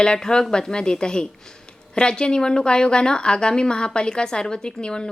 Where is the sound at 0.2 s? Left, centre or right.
Centre.